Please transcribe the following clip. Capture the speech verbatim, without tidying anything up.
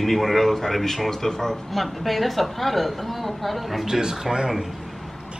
You need one of those, how they be showing stuff off? My, babe, that's a product. I don't have a product. I'm just clowning.